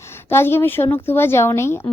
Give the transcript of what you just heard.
To ajke ami sonuk thuba jao nei.